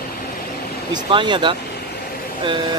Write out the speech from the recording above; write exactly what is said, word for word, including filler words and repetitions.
İspanya'da e,